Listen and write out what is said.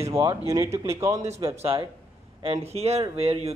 Is what you need to click on this website, and here where you